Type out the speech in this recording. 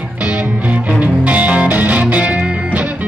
(no speech)